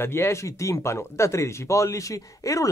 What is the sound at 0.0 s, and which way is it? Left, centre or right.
Speech, left.